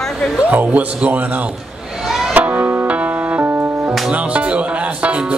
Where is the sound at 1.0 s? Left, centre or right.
Right.